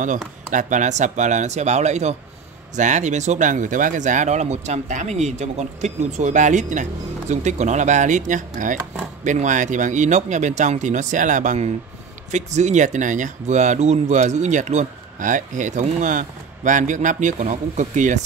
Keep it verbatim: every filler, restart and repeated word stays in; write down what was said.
Rồi, đặt vào là sập vào là nó sẽ báo lẫy thôi. Giá thì bên shop đang gửi tới bác cái giá đó là một trăm tám mươi nghìn cho một con phích đun sôi ba lít như này. Dung tích của nó là ba lít nhá. Đấy. Bên ngoài thì bằng inox nhá, bên trong thì nó sẽ là bằng phích giữ nhiệt như này nhá, vừa đun vừa giữ nhiệt luôn. Đấy, hệ thống van viếc nắp niếc của nó cũng cực kỳ là.